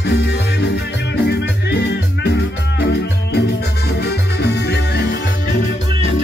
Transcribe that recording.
No hay un señor que me tienda la mano.